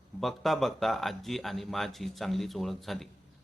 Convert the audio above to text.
बघता बघता आजी आणि माझी चांगलीच ओळख झाली.